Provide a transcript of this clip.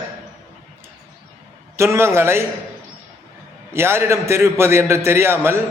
துன்பங்களை யாரிடம் தெரிவிப்பது என்று தெரியாமல்.